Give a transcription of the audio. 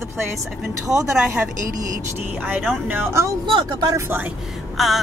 The place. I've been told that I have ADHD. I don't know. Oh, look, a butterfly.